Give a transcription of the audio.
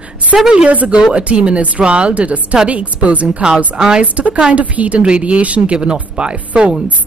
Several years ago, a team in Israel did a study exposing cows' eyes to the kind of heat and radiation given off by phones.